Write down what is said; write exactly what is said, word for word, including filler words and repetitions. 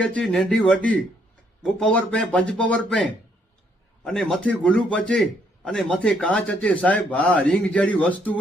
અચે, નેંઢી વડી, ٻه પવર pay, પંજ પવર pay અને મથે ગુલુપ અચે અને મથે કાચ અચે સાહેબ. હા, રિંગ જહેડી વસ્તુ.